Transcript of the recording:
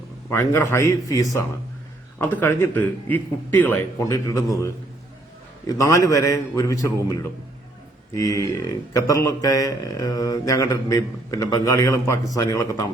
ഭയങ്കര ഹൈ ഫീസാണ്. അത് കഴിഞ്ഞിട്ട് ഈ കുട്ടികളെ കൊണ്ടിട്ടിടുന്നത് 4 പേരെ ഒരുമിച്ച് റൂമിലിടും. ഈ ഖത്തറിലൊക്കെ ഞാൻ കണ്ടിട്ടുണ്ട്, പിന്നെ ബംഗാളികളും പാകിസ്ഥാനികളൊക്കെ.